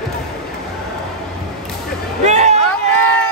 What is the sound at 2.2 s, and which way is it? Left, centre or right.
Music, right.